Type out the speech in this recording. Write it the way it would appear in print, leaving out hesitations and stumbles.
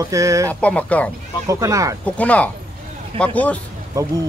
Oke. Apa makan? Coconut. Coconut. Bagus? Bagus.